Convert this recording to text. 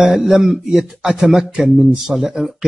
لم أتمكن من.